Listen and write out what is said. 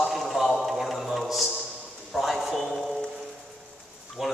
Talking about one of the most prideful, one